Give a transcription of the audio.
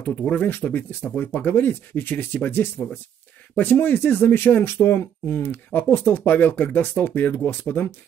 Тот уровень, чтобы с тобой поговорить и через тебя действовать. Почему и здесь замечаем, что апостол Павел, когда стал перед Господом,